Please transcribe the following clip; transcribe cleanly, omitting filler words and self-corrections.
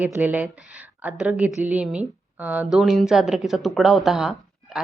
घेतलेल्या आहेत. अद्रक घेतलेली आहे मी, 2 इंच अद्रकीचा तुकडा होता हा.